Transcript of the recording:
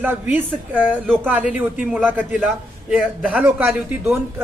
20 लोक आलेली होती मुलाखतीला, 10 लोक आली होती, 2.